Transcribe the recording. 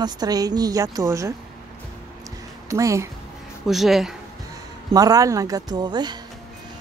Настроении, я тоже. Мы уже морально готовы.